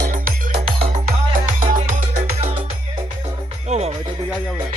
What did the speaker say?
ও বাবা, এটা তো যাওয়া যাবে না।